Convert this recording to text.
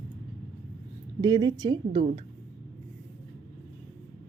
দিয়ে দিচ্ছি দুধ।